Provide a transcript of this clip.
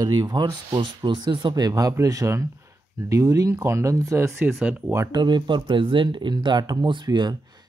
Reverse process of evaporation. During condensation, water vapor present in the atmosphere.